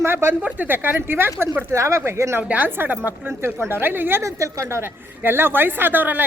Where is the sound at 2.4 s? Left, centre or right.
Centre.